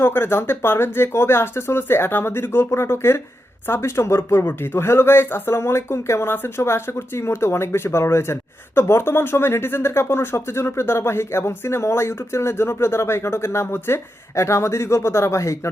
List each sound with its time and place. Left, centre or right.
0.0 s speech: left